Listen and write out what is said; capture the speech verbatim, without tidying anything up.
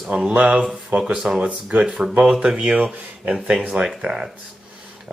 On love, focus on what's good for both of you, and things like that.